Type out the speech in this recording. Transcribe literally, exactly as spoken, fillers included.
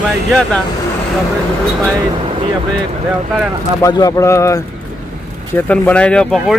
ગયા હતા તો આપણે ઝૂંપડીમાંથી આપણે ઘરે આવતા રહ્યા. આ બાજુ આપણે ચેતન બનાવી રહ્યો પકોડી.